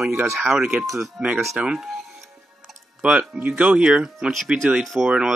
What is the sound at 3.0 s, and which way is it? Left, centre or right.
Speech, centre.